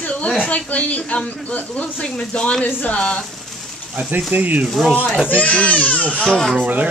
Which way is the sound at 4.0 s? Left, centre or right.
Right.